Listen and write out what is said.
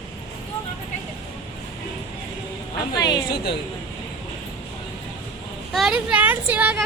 ನೋಡಿ ಫ್ರೆಂಡ್ಸ್, ಇವಾಗ.